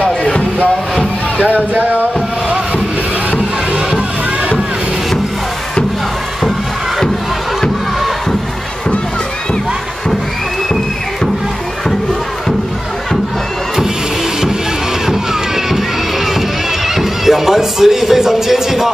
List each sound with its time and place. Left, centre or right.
0.0 s music: left
1.4 s a sound: right
15.0 s music: centre